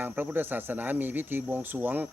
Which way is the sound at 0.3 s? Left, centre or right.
Right.